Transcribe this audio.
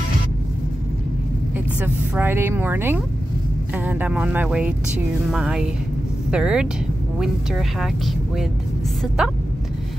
It's a Friday morning and I'm on my way to my third winter hack with Sita.